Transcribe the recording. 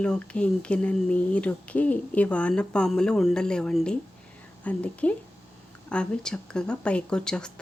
లోకి ఇంకిన నీరుకి ఈ వానపాములు ఉండలేవండి. అందుకే అవి చక్కగా పైకి వచ్చేస్తాయి.